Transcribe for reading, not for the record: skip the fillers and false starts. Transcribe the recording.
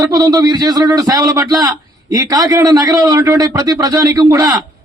దృక్పథంతో వీరు చేసినటువంటి సేవల పట్ల ఈ కాకినాడ నగరంలో ఉన్నటువంటి ప్రతి ప్రజానీకం కూడా.